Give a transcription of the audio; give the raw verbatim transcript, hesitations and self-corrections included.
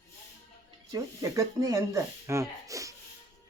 જો જગતની અંદર હા.